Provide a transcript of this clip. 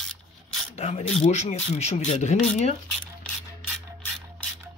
Da haben wir den Burschen jetzt nämlich schon wieder drinnen hier.